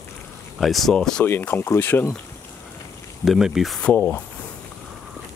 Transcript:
I saw. So in conclusion, there may be four.